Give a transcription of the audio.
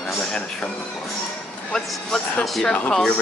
I haven't had a shrimp before. What's the shrimp called?